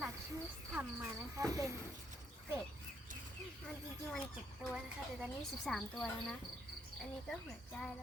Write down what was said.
หลักที่ทำมานะคะเป็น เป็ด มันจริงๆมัน7ตัวนะคะ แต่ตอนนี้13ตัวแล้วนะ อันนี้ก็หัวใจ